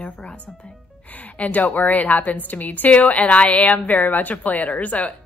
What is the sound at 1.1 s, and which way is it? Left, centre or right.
A woman's voice, left.